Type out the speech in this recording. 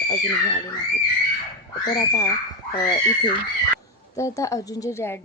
अजूनही आले नाहीत. तर आता इथे तर आता अर्जुनचे डॅड.